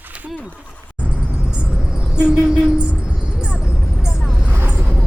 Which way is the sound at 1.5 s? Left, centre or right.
Centre.